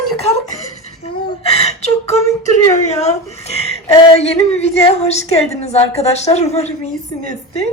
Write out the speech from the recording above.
Yukarı. Çok komik duruyor ya. Yeni bir videoya hoş geldiniz arkadaşlar. Umarım iyisinizdir.